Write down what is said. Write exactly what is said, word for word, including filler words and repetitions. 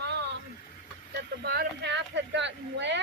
That the bottom half had gotten wet.